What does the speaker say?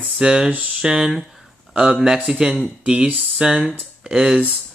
Musician of Mexican descent is.